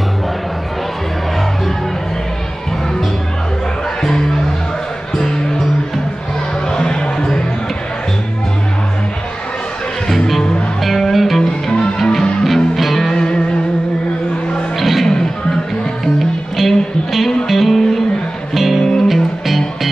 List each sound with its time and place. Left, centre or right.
4.0 s music: centre
6.7 s music: left
10.0 s music: centre
13.0 s music: centre
14.8 s music: centre
16.5 s music: centre
18.8 s music: centre
19.4 s music: centre